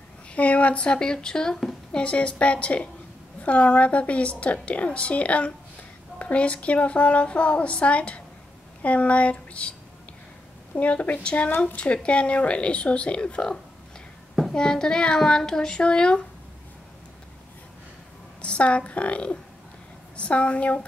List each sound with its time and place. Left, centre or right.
0.3 s a woman's voice: left
10.8 s a woman's voice: left
14.5 s a child's voice: centre
18.4 s a woman's voice: left